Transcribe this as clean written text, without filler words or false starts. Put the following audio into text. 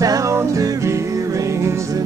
Found her earrings.